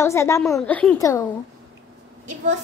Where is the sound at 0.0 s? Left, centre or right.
Centre.